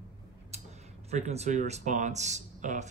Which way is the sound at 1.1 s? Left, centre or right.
Right.